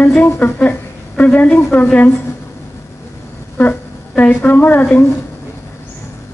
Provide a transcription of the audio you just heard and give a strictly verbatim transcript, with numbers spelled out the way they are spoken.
Preventing, preventing programs by promoting.